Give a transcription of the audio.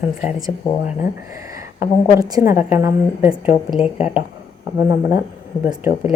സംസാരിച്ച് പോവാണ്. അപ്പം കുറച്ച് നടക്കണം ബസ് സ്റ്റോപ്പിലേക്ക് കേട്ടോ. അപ്പം നമ്മൾ ബസ് സ്റ്റോപ്പിൽ.